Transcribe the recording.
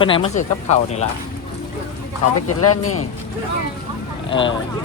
ไปไหนมาซื้อกับเขาวนี่ล่ะ เขาไปกินแรกนี่ เออ